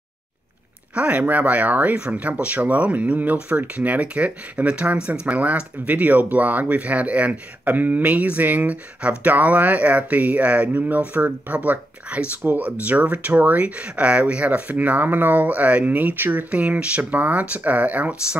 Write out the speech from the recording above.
Hi, I'm Rabbi Ari from Temple Shalom in New Milford, Connecticut. In the time since my last video blog, we've had an amazing Havdallah at the New Milford Public High School Observatory. We had a phenomenal nature-themed Shabbat outside.